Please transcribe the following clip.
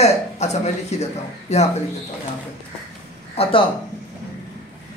अच्छा मैं लिख ही देता हूँ, यहाँ पे लिख देता हूँ, यहाँ पे। अतः।